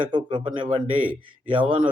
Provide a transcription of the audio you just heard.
కృపనివ్వండి. యవ్వన.